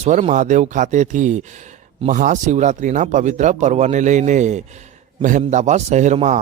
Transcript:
મહાદેવ ખાતેથી મહાશિવરાત્રિના પવિત્ર પર્વને લઈને મહેમદાવાદ શહેરમાં.